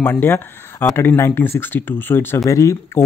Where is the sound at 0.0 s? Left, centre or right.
Left.